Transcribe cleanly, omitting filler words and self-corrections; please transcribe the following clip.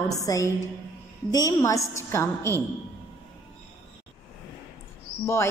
Outside. They must come in. Boy.